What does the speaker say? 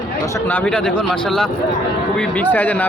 দর্শক, নাভিটা দেখুন, মাশাআল্লাহ খুবই বিগ সাইজের।